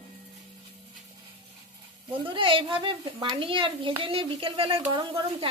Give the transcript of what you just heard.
বন্ধুরা, এইভাবে বানিয়ে আর ভেজে নিয়ে বিকেলবেলায় গরম গরম।